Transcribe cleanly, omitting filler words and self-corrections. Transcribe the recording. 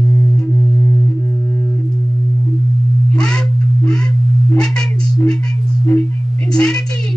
Help! Weapons! Insanity!